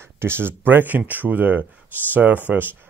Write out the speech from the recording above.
This is breaking through the surface.